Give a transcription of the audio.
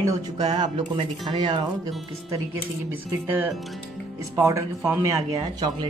हो चुका है, आप लोग को मैं दिखाने जा रहा हूँ। देखो किस तरीके से ये बिस्किट इस पाउडर के फॉर्म में आ गया है, चॉकलेट।